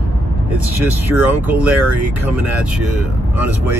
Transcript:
It's just your Uncle Larry coming at you on his way.